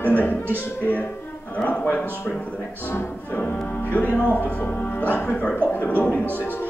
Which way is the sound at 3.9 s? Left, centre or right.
Left.